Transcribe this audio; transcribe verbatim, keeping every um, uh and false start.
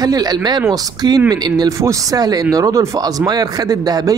خلي الألمان واثقين من ان الفوز سهل، ان رودولف أزماير خد الذهبية.